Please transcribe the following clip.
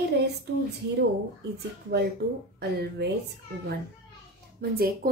Raise to zero is equal to always one. म्हणजे.